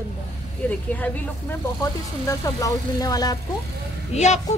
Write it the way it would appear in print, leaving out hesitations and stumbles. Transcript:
ये देखिए heavy look में बहुत ही सुंदर सा ब्लाउज मिलने वाला है आपको। ये आपको।